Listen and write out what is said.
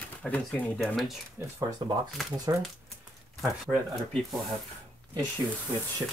I didn't see any damage as far as the box is concerned. I've read other people have issues with shipping.